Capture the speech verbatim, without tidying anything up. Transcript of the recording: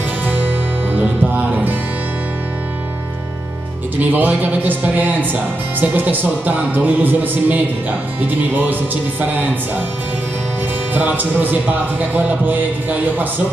Quando gli pare. Ditemi voi che avete esperienza, se questa è soltanto un'illusione simmetrica, ditemi voi se c'è differenza tra la cirrosi epatica e quella poetica. Io qua sopra.